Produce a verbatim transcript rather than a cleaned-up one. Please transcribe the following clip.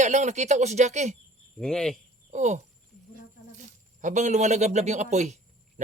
Lang nakita ko si Jackie. Yun nga eh. Oh. Habang lumalagablab yung apoy.